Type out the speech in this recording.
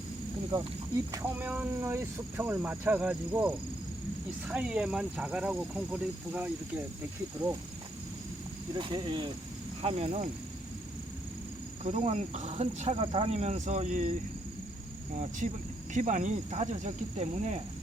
그러니까 이 표면의 수평을 맞춰 가지고 이 사이에만 자갈하고 콘크리트가 이렇게 박히도록 이렇게 하면은 그동안 큰 차가 다니면서 이 기반이 다져졌기 때문에.